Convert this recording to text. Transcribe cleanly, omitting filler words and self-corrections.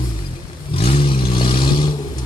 (no speech)